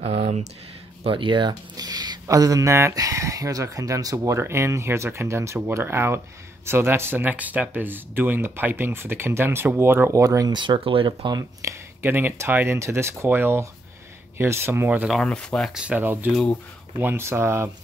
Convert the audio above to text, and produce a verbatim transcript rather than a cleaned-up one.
Um, but yeah, other than that, here's our condenser water in, here's our condenser water out. So that's the next step, is doing the piping for the condenser water, ordering the circulator pump, getting it tied into this coil. Here's some more of that Armaflex that I'll do once uh,